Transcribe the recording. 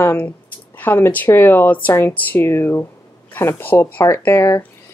how the material is starting to kind of pull apart there.